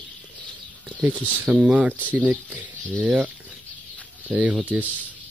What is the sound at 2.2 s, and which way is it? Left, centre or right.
Speech, right.